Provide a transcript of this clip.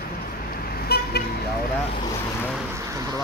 Y ahora lo que hemos comprobado.